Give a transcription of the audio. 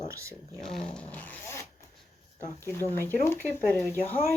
Сьогодні. О. Так, іду мить руки, переодягаю.